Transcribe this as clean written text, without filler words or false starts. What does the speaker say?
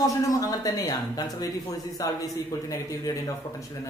മോഷനും അങ്ങനെ തന്നെയാണ്. Conservative force is always equal to negative gradient of potential.